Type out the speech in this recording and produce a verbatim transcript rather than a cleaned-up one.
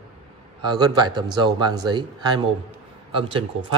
À, gân vải tẩm dầu, màng giấy, hai mồm, âm trần cổ Pháp.